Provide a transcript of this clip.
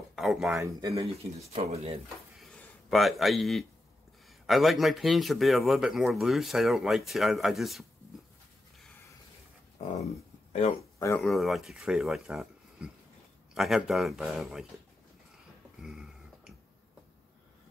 Outline, and then you can just fill it in. But I like my paints to be a little bit more loose. I don't like to, I don't really like to create like that. I have done it, but I don't like it.